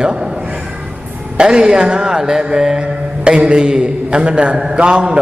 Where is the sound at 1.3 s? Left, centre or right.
Centre.